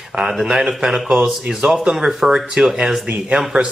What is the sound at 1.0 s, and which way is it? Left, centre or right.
Speech, right.